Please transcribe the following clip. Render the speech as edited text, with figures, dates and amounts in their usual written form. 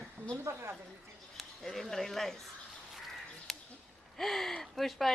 I didn't realize. Pushpa.